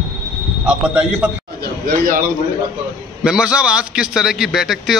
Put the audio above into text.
आप बताइए। मेंबर साहब, आज किस तरह की बैठक थी?